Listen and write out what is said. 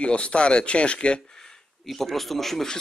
O stare, ciężkie i po prostu musimy wszystko.